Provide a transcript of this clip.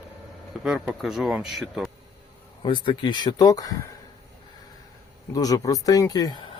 Тепер покажу вам щиток. Ось такий щиток. Дуже простенький.